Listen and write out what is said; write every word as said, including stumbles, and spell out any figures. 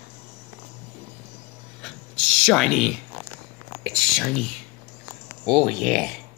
It's shiny. It's shiny. Oh yeah.